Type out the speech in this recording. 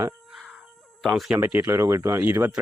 താമസിക്കാൻ പറ്റിയിട്ടുള്ളൊരു വീട്.